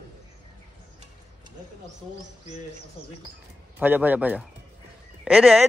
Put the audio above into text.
لیکن افسوس کہ اساں بھڄا، بھڄا، بھڄا۔ ایݙے،